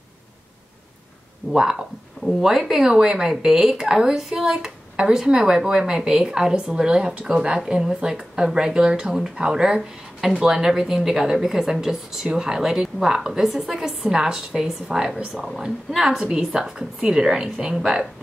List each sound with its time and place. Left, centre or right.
1.5 s speech: centre
16.3 s speech: centre